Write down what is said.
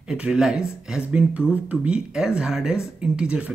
It relies has been proved to be as hard as integer.